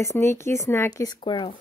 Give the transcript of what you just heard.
Sneaky Snacky Squirrel.